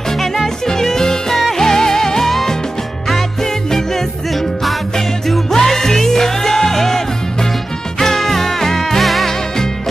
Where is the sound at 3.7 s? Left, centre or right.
Centre.